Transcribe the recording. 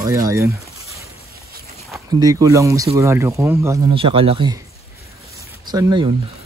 Kaya yun. Hindi ko lang masigurado kung gaano na siya kalaki. Saan na yun?